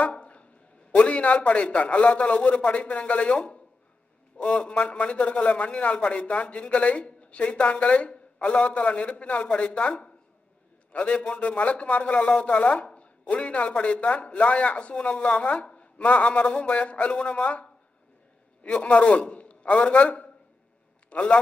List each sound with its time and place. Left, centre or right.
0.1 s dog: left
0.9 s a man's voice: left